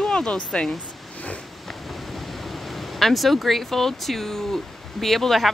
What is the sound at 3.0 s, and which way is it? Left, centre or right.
Speech, centre.